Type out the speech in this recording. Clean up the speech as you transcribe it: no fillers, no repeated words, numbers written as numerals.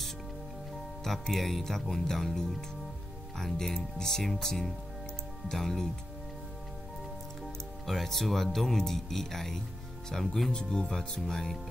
Tap here and you tap on download, and then the same thing, download. Alright, so we're done with the AI. So I'm going to go over to my